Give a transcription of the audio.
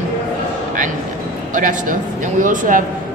And other stuff. Then we also have